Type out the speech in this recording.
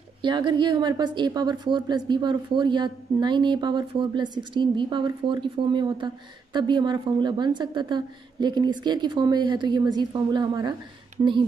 या अगर ये हमारे पास a power 4 plus b power 4 या 9a power 4 plus 16b power 4 की फॉर्म में होता तब भी हमारा फार्मूला बन सकता था, लेकिन ये स्क्वायर की फॉर्म में है तो ये मज़ीद फार्मूला हमारा नहीं।